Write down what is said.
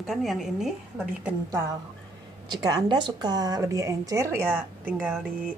Kan yang ini lebih kental. Jika Anda suka lebih encer ya tinggal di.